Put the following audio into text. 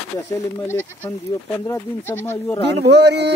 त्यसैले मैले फोन दियो 15 दिनसम्म यो दिनभरि।